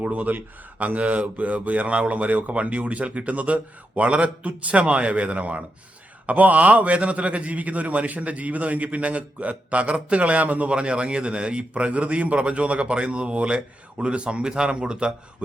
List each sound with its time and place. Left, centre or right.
0.0 s speech: right
10.7 s a man's voice: right